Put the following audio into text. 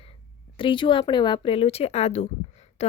ત્રીજું આપણે વાપરેલું છે આદું. તો